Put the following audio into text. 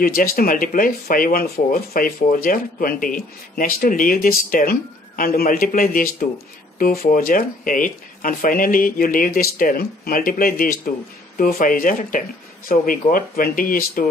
You just multiply 5 1 4, 5 4 are 20. Next leave this term and multiply these two, 2 4 are 8, and finally you leave this term, multiply these two, 2 5 are 10. So we got 20 is to